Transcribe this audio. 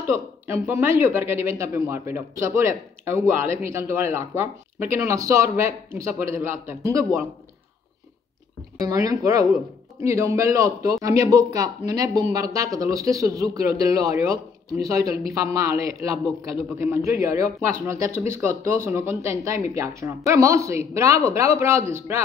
È un po' meglio perché diventa più morbido. Il sapore è uguale, quindi tanto vale l'acqua, perché non assorbe il sapore del latte. Comunque è buono. Ne mangio ancora uno. Gli do un bell'otto. La mia bocca non è bombardata dallo stesso zucchero dell'Oreo. Di solito mi fa male la bocca dopo che mangio gli Oreo. Qua sono al terzo biscotto, sono contenta e mi piacciono. Promossi, bravo, bravo Prozis, bravo.